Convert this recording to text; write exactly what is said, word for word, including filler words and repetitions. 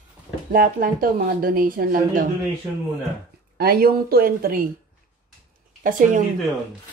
Lahat lang to, mga donation lang Saan yung to. Donation muna? Ah, yung two and three. Kasi yung Saan dito yun?